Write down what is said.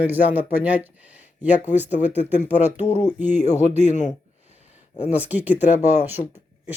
Нельзя понять, як виставити температуру і годину, наскільки треба, щоб.